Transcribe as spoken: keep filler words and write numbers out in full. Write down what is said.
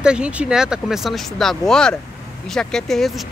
Muita gente, né, tá começando a estudar agora e já quer ter